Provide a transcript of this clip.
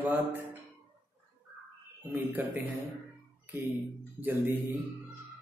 उम्मीद करते हैं कि जल्दी ही।